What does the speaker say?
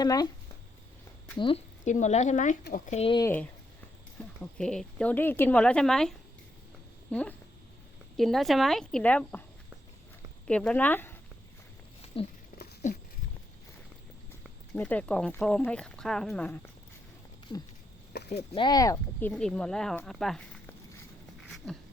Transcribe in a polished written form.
ไหม หืมกินหมดแล้วใช่ไหมโอเค โอเค โจดี้กินหมดแล้วใช่ไหม หืม กินแล้วใช่ไหมกินแล้ว เก็บแล้วนะ มีแต่กล่องโฟมให้กับข้าวให้มา เสร็จแล้วกินอิ่มหมดแล้วเอาไป